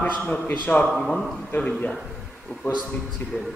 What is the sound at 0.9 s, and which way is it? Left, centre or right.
Speech, centre.